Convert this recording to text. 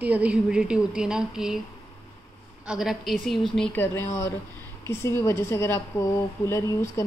इतनी ज़्यादा ह्यूमिडिटी होती है ना कि अगर आप एसी यूज़ नहीं कर रहे हैं और किसी भी वजह से अगर आपको कूलर यूज़ करना।